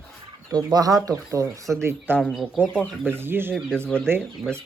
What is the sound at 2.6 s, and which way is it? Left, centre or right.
Speech, left.